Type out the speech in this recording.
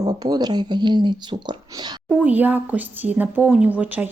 Пудра і ванільний цукор. У якості наповнювача.